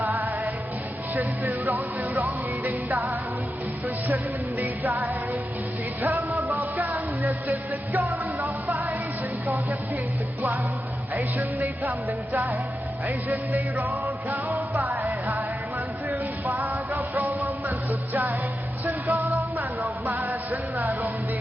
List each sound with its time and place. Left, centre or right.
0.0 s music: right
11.1 s music: right